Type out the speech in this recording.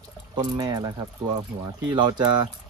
ต้นแม่แล้วครับ ตัวหัวที่เราจะ